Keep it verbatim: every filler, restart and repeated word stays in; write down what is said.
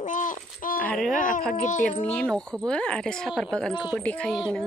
आरो आफा गेदेरनि न'खौबो आरो साफात बागानखौबो देखायगोन आं।